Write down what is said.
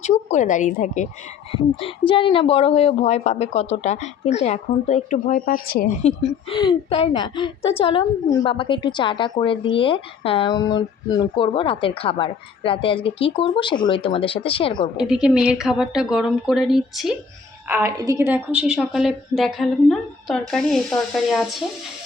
চুপ করে দাঁড়িয়ে থাকে। জানি না বড় হয়ে ভয় পাবে কতটা, কিন্তু এখন তো একটু ভয় পাচ্ছে, তাই না? তো চলো বাবাকে একটু চাটা করে দিয়ে করব রাতের খাবার। রাতে আজকে কি করব সেগুলোই তোমাদের সাথে শেয়ার করব। এদিকে মেয়ের খাবারটা গরম করে নিচ্ছি, আর এদিকে দেখো সেই সকালে দেখালাম না তরকারি, এই তরকারি আছে।